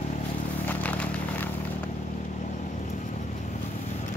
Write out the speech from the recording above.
(no speech)